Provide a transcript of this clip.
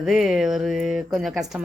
ஒரு கொஞ்சம் கஷ்டமாக.